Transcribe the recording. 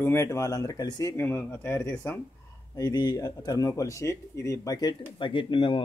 Roommate వాళ్ళందరూ కలిసి మేము తయారు చేసాం. ఇది థర్మోకోల్ షీట్, ఇది బకెట్ని మేము.